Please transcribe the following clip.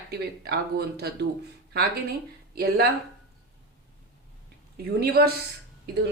Activate ಆಗುವಂಥದ್ದು. ಹಾಗೆಯೇ ಎಲ್ಲ ಯೂನಿವರ್ಸ್ ಇದು.